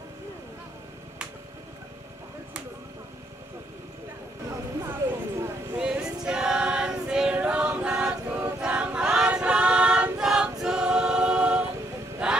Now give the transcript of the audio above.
Christian.